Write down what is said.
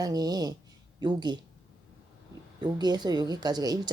여기에서 여기까지가 1.